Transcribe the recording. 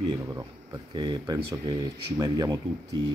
Pieno però, perché penso che ci meritiamo tutti.